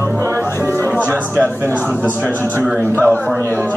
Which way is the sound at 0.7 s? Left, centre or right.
Left.